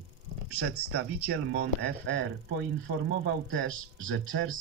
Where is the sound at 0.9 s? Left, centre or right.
Right.